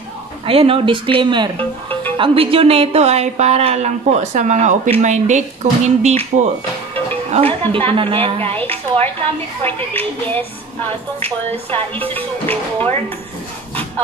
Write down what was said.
Ayan o, disclaimer. Ang video na ito ay para lang po sa mga open-minded. Kung hindi po, oh, hindi ko na guys. So our topic for today is tungkol sa isusubo or